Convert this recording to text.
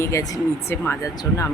গেছে নিচে মাজার জন্য।